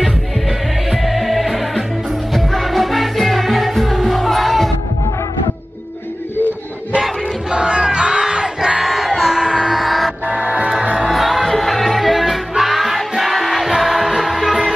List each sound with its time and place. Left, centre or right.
1.0 s music: centre
7.5 s battle cry: right
8.8 s music: centre
9.8 s music: centre
10.4 s music: right
11.1 s music: centre